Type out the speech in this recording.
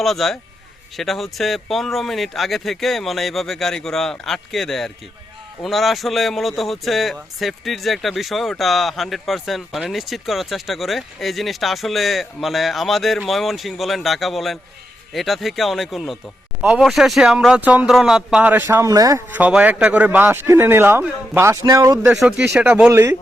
বলা যায় সেটা হচ্ছে 15 মিনিট আগে থেকে মানে এইভাবে গাড়ি ঘোড়া আটকে দেয় আর কি। ওনারা আসলে মূলত হচ্ছে সেফটির যে একটা বিষয় ওটা 100% মানে নিশ্চিত করার চেষ্টা করে। এই জিনিসটা আসলে মানে আমাদের ময়মনসিংহ বলেন, ঢাকা বলেন, এটা থেকে অনেক উন্নত। অবশেষে আমরা চন্দ্রনাথ পাহাড়ের সামনে সবাই একটা করে বাঁশ কিনে নিলাম। বাঁশ নেওয়ার উদ্দেশ্য কি সেটা বলি।